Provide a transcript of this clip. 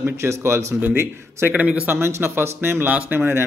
Submit చేసుకోవాల్సి ఉంటుంది. So ఇక్కడ మీకు సంబంధించిన first name, last name అనేది.